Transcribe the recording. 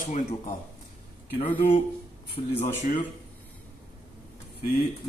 وين تلقاه؟ كي نعودو في les hachures، في.